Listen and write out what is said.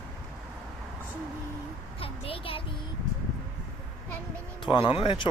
Şimdi pembeye geldik. Pembenin Tuana'nın en çok